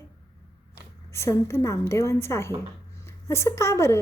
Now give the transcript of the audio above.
संत नामदेवांचं आहे. असं का बरं?